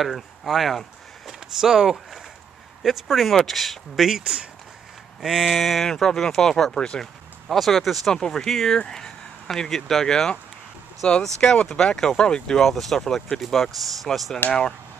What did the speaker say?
Ion. So it's pretty much beat and probably gonna fall apart pretty soon. I also got this stump over here I need to get dug out. So this guy with the backhoe probably do all this stuff for like 50 bucks, less than an hour.